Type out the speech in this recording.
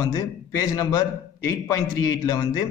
வந்து page number 8.38 வந்து.